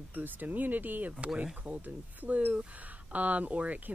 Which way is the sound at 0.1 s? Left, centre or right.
Right.